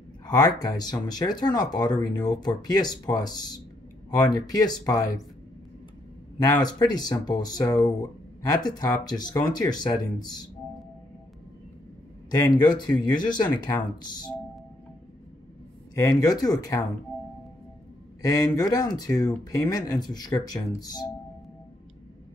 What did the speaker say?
Alright guys, so I'm going to show you how to turn off auto renewal for PS Plus on your PS5. Now it's pretty simple, so at the top just go into your settings. Then go to users and accounts. And go to account. And go down to payment and subscriptions.